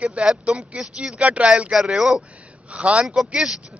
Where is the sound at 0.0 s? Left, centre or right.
Right.